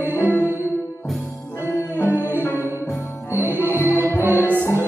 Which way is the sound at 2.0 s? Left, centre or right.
Right.